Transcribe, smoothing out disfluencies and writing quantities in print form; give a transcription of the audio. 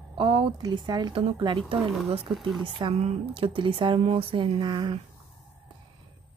O utilizar el tono clarito de los dos que utilizamos en la.